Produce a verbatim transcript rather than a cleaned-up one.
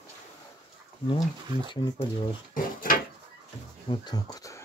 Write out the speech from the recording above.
Но ничего не поделаешь. Вот так вот.